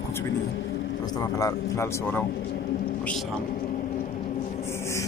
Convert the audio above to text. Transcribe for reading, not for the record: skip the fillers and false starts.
कुछ भी नहीं है दोस्तों, मैं फिलहाल सो रहा हूँ और शाम।